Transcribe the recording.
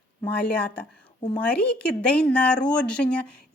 Малята, у Марійки день народження.